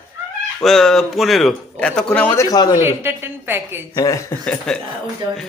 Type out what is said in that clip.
15, এতক্ষণ আমাদের খাওয়া দাওয়া হলো। Entertain package. ওইটা।